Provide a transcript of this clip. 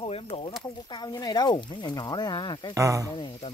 Hồi em đổ nó không có cao như này đâu, nó nhỏ nhỏ đấy à. Cái đây này.